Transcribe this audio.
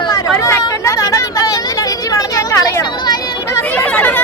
ഒരു സെക്കൻഡ് എന്ത് നെഗറ്റീവ് ആണെന്ന് ഞങ്ങൾക്ക് അറിയണം.